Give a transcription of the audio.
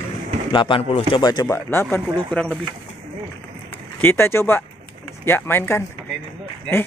80, coba 80 kurang lebih. Kita coba. Ya, mainkan.